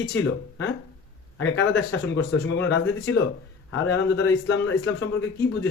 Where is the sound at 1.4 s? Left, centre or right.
Left.